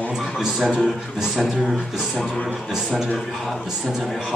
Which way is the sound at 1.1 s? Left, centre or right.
Centre.